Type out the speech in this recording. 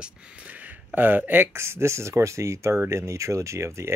X, this is, of course, the third in the trilogy of the